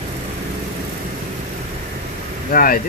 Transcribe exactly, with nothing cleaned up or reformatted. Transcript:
Rồi.